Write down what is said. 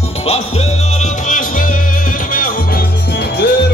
Passei horas no espelho, me arrumando o dia inteiro.